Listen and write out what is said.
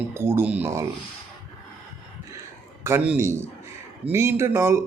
கூடும் நாள். கன்னி, நீண்ட நாள்.